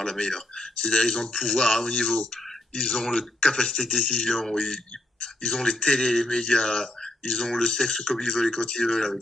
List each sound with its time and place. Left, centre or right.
0.0 s speech: left
8.5 s speech: left
8.8 s speech: left